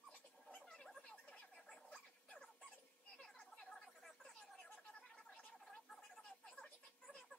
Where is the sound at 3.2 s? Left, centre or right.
Centre.